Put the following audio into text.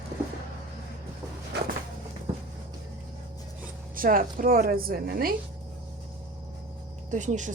Ще прорезинений. Точніше,